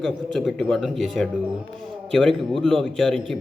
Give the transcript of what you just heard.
కూర్చోబెట్టి వాళ్ళని చేశాడు. చివరికి ఊర్లో విచారించి.